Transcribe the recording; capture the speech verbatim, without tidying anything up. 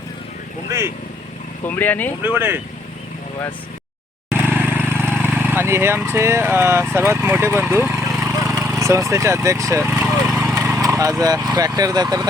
कोंबडी. कोंबडी आणि कोंबडी वडे. बस. आणि हे आमचे अ, सर्वात मोठे बंधू, संस्थेचे अध्यक्ष, आज ट्रॅक्टर जातात.